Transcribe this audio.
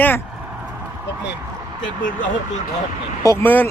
60,000 70,000 เอา60,000พอ 60,000